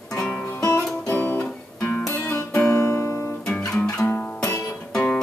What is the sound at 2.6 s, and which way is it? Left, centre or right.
Music, left.